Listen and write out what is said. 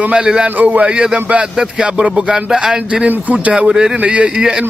Somaliland oo waayadanba dadka brobaganda aan jirin ku jahawareerinayay iyo in.